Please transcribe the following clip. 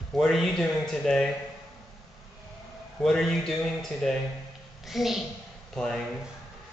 What are you doing today? What are you doing today? Play. Playing.